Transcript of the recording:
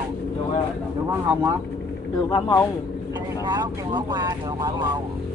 Đường Phạm Hùng hả? Đường Phạm Hùng.